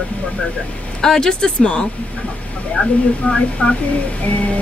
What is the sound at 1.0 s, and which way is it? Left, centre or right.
Speech, centre.